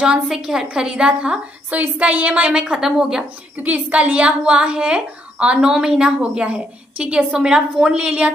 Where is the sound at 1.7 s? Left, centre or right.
Right.